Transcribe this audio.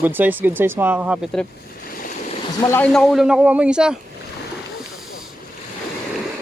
Good size mga ka-happy trip. Mas malaki na ulam nakuha mo yung isa.